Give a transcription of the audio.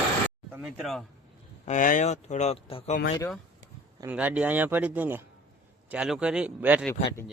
તો મિત્રો, હવે આવ્યો, થોડોક ધક્કો માર્યો અને ગાડી અહીંયા પડી હતી ને, ચાલુ કરી, બેટરી ફાટી ગઈ.